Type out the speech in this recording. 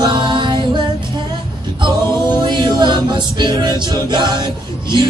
I will care. Oh, you are my spiritual guide. You.